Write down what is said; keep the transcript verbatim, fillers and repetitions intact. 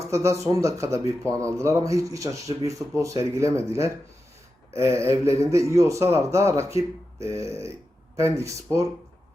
Haftada son dakikada bir puan aldılar ama hiç iç açıcı bir futbol sergilemediler. E, evlerinde iyi olsalar da rakip e, Pendikspor.